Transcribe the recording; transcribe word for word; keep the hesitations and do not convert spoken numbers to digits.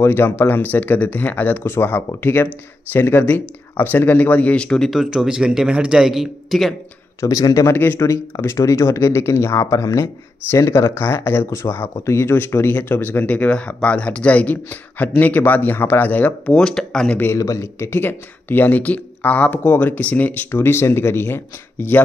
For example हम send कर देते हैं आज़ाद कुशवाहा को, ठीक है, सेंड कर दी। अब सेंड करने के बाद ये स्टोरी तो चौबीस घंटे में हट जाएगी, ठीक है, चौबीस घंटे में हट गई स्टोरी। अब स्टोरी जो हट गई, लेकिन यहाँ पर हमने सेंड कर रखा है आज़ाद कुशवाहा को, तो ये जो स्टोरी है चौबीस घंटे के बाद हट जाएगी। हटने के बाद यहाँ पर आ जाएगा पोस्ट अनअवेलेबल लिख के, ठीक है। तो यानी कि आपको अगर किसी ने स्टोरी सेंड करी है या।